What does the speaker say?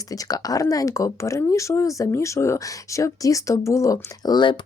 Гарненько перемішую, замішую, щоб тісто було липке.